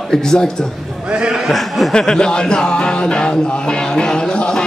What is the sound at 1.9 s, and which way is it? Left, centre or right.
Music, centre.